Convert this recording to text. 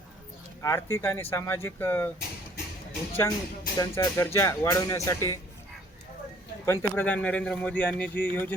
आर्थिक आणि सामाजिक उच्चांक त्यांचा दर्जा वाढवण्यासाठी पंतप्रधान नरेंद्र मोदी यांनी जी योजना.